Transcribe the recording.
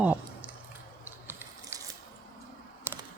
อบ